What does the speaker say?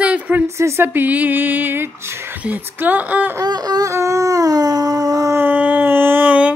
Save Princess Peach. Let's go.